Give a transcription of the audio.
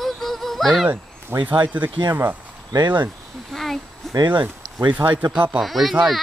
Malin, wave hi to the camera. Malin. Hi. Malin, wave hi to Papa. Wave hi.